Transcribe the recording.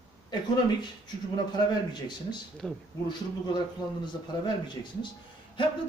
Ekonomik, çünkü buna para vermeyeceksiniz. Tabii. Bunu şurupluk olarak kullandığınızda para vermeyeceksiniz. Hem de